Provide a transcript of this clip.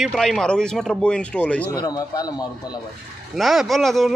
Try मारोगे, इसमें turbo install है इसमें। दूसरा मैं पहला मारूं पहला भाई। ना पहला तो।